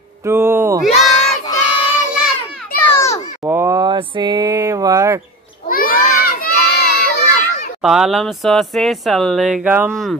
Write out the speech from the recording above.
To. व से what. तालम स से सलगम।